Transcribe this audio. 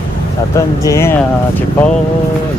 Sao tên gì chỉ bao.